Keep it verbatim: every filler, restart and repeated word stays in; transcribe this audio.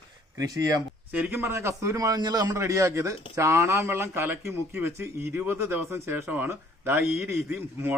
കൃഷി ചെയ്യാൻ. ശരിക്കും പറഞ്ഞാൽ കസ്തൂരി മഞ്ഞൾ നമ്മൾ റെഡിയാക്കിയത് ചാണാൻ വെള്ളം കലക്കി മുക്കി വെച്ച് ഇരുപത് ദിവസം ശേഷമാണ് ദാ ഈ രീതി.